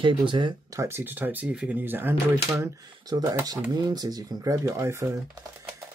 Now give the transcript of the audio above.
Cables here, Type-C to Type-C if you can use an Android phone. So what that actually means is you can grab your iPhone.